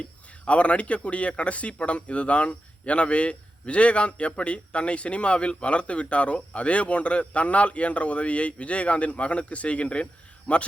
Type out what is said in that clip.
அவர் நடிக்கக்கூடிய கடைசி படம் இதுதான். எனவே விஜயகாந்த் எப்படி தன்னை சினிமாவில் வளர்த்து விட்டாரோ அதே போன்று தன்னால் இயன்ற உதவியை விஜயகாந்தின் மகனுக்கு செய்கின்றேன். மற்ற